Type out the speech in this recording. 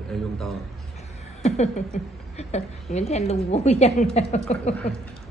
要用到了。你们天龙不一样的。